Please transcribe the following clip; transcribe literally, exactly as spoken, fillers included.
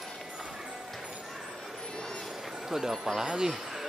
Itu ada apa lagi?